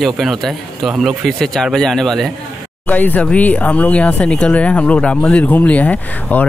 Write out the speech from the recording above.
Open होता है, तो हम लोग फिर से 4 बजे आने वाले हैं। गाइस अभी हम लोग यहाँ से निकल रहे हैं, हम लोग राम मंदिर घूम लिए हैं और।